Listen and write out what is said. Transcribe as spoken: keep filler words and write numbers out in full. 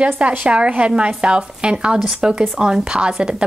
Just that shower head myself, and I'll just focus on positive, the